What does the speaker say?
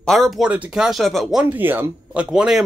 I reported to Cash App at 1 p.m., like 1 a.m.